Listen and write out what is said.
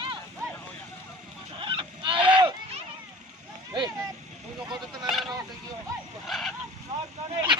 Ayo. Hei, punya kau tenanan.